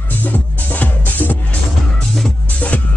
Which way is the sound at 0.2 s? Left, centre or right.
Left.